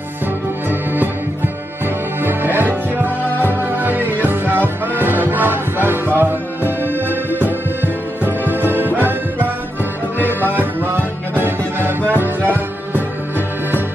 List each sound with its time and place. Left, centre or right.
0.7 s music: right
12.1 s music: right